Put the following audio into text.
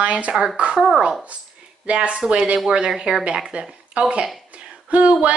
Lines are curls. That's the way they wore their hair back then. Okay, who